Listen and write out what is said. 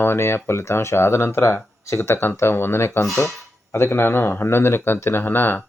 ಚುನಾವಣೆಯ ಫಲಿತಾಂಶ ಆದ ನಂತರ ಸಿಗತಕ್ಕಂಥ ಒಂದನೇ ಕಂತು. ಅದಕ್ಕೆ ನಾನು 11ನೇ ಕಂತಿನ ಹಣ.